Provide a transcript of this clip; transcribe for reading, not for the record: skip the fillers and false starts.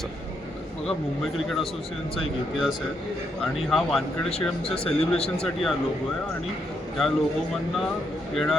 बघा, मुंबई क्रिकेट असोसिएशनचा एक इतिहास आहे आणि हा वानखेडे स्टेडियमच्या सेलिब्रेशनसाठी हा लोगो आहे आणि या लोगोमधनं येणार.